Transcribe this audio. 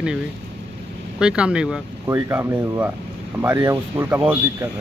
नहीं हुई, कोई काम नहीं हुआ। कोई काम नहीं हुआ। हमारे यहाँ स्कूल का बहुत दिक्कत है।